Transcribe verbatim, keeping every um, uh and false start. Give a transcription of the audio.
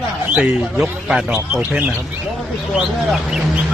สี่ยกแปดดอกโอเพนนะครับ